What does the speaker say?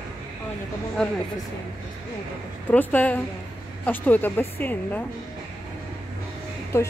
А, нет, по-моему, это бассейн. Ну, вот это что. Просто, Да. А что это, бассейн, да? Точно.